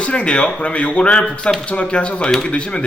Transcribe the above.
실행돼요. 그러면 요거를 복사 붙여넣기 하셔서 여기 넣으시면 돼요.